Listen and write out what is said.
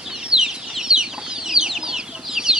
(no speech)